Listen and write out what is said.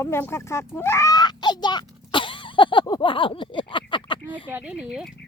อมแอมคักๆ ไอ้ยะ ว้าวเลย เออ จอดอีหลี